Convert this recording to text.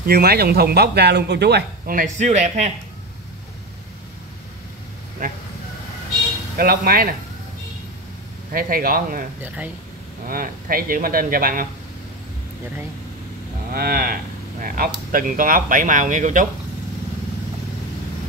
Như máy trong thùng bóc ra luôn cô chú ơi. Con này siêu đẹp ha. Nè, cái lốc máy nè, thấy rõ không? Dạ thấy. Đó, thấy chữ made in Japan không? Dạ thấy. Đó, nè, ốc từng con ốc bảy màu nghe cô chú.